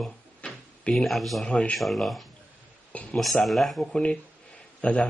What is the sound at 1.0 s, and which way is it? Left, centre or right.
Speech, centre.